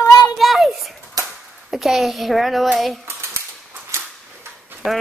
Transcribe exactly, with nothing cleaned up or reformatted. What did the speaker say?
Away, guys! Okay, run away. Run.